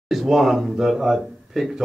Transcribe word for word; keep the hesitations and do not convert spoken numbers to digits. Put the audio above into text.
Is one that I picked.